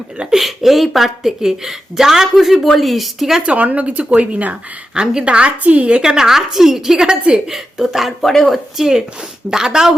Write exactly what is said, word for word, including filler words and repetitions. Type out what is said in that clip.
এই পার থেকে যা খুশি বলিস, ঠিক আছে, অন্য কিছু কইবি না, আমি কিন্তু আছি, এখানে আছি, ঠিক আছে। তো তারপরে হচ্ছে দাদাও।